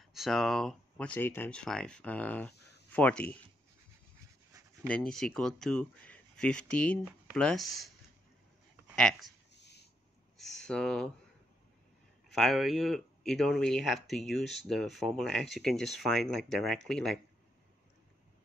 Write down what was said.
So what's 8 times 5? 40. Then it's equal to 15 plus x. So if I were you, you don't really have to use the formula x. You can just find like directly, like.